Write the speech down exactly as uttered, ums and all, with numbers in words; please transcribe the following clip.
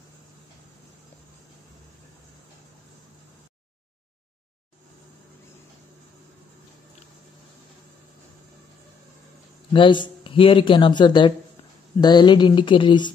Guys, here you can observe that the L E D indicator is